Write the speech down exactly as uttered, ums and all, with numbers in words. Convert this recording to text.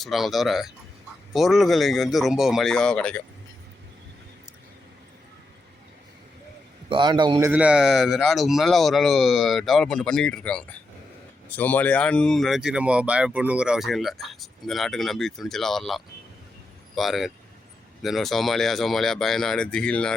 சொல்கிறாங்க தவிர பொருள்கள் இங்கே வந்து ரொம்ப மலிவாக கிடைக்கும். இப்போ ஆண்டவன் புண்ணியத்தில் இந்த நாடு நல்லா ஓரளவு டெவலப்மெண்ட் பண்ணிக்கிட்டு இருக்காங்க. சோமாலியான்னு நினச்சி நம்ம பயப்படணுங்கிற அவசியம் இல்லை. இந்த நாட்டுக்கு நம்பி துணிச்சலாக வரலாம். பாருங்கள், இந்த சோமாலியா சோமாலியா பயநாடு, திகில் நாடு.